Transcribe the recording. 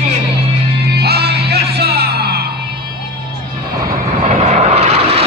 A casa.